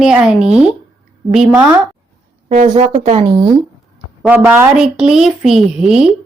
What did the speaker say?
அனி பிமா ரஸக்தனி வபாரிக்லி ஃபீஹி.